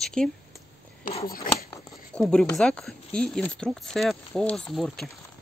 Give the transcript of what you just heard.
Куб-рюкзак и инструкция по сборке.